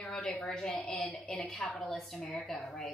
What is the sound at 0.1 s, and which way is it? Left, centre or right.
A woman's voice, centre.